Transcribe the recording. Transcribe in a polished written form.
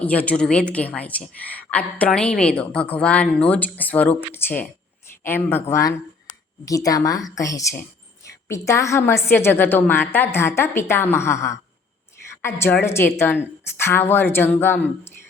યજુર્વેદ કહેવાય છે. આ ત્રણેય વેદો ભગવાનનું જ સ્વરૂપ છે એમ ભગવાન ગીતામાં કહે છે. પિતાહમસ્ય જગતો માતા ધાતા પિતામહ. આ જડ ચેતન, સ્થાવર જંગમ.